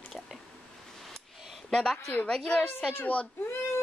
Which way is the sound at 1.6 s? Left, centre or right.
Centre.